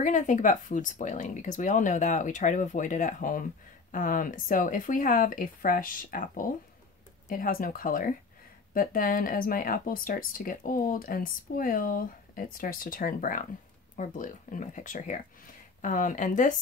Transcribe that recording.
We're going to think about food spoiling because we all know that. We try to avoid it at home. So if we have a fresh apple, it has no color, but then as my apple starts to get old and spoil, it starts to turn brown or blue in my picture here. And this